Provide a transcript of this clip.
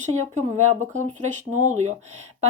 Şey yapıyor mu veya bakalım süreç ne oluyor? Ben